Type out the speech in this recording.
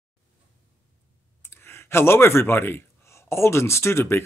Hello, everybody. Alden Studebaker.